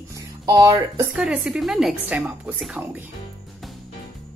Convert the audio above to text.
और उसका रेसिपी मैं नेक्स्ट टाइम आपको सिखाऊंगी।